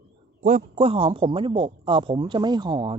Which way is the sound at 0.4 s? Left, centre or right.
Right.